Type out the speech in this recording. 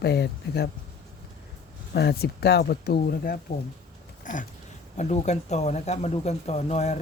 8 นะครับ มา 19 ประตูนะครับผม อ่ะมาดูกันต่อนะครับ มาดูกันต่อนอย